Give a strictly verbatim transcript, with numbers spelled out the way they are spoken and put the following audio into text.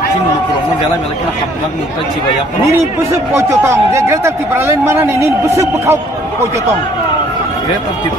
Chini lukurokno belai belai kheno hamjakmung tei chibai yapharo. Nini bwswk poito tong je Greater Tipraland manani nini bwswk bwkhao poito tong? Greater.